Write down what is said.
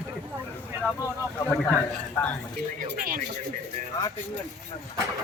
เอามาจากใต้